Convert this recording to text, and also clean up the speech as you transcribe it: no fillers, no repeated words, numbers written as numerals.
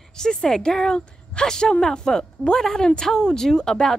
She said, girl, hush your mouth up. What I done told you about